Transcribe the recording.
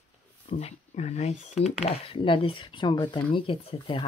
Voilà ici la description botanique, etc.